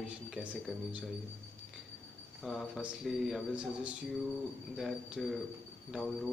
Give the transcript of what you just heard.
कैसे करनी चाहिए। Firstly I will suggest you that download.